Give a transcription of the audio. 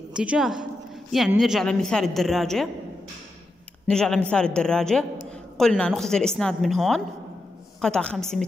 اتجاه. يعني نرجع لمثال الدراجة، نرجع لمثال الدراجة، قلنا نقطة الإسناد من هون قطع 5.